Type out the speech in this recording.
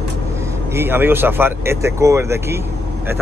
Y amigos, zafar este cover de aquí.